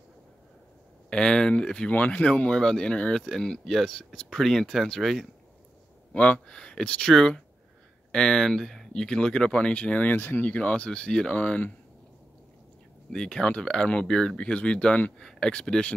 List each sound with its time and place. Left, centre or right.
1.1 s speech: centre
1.9 s speech: left; by 5.3 s centre
6.1 s speech: left
10.0 s speech: left
10.4 s speech: left
13.1 s speech: centre